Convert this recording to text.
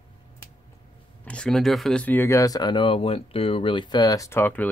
Just gonna do it for this video, guys. I know I went through really fast, talked really